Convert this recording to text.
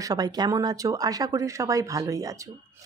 সবাই কেমন আছো? আশা করি সবাই ভালোই আছো।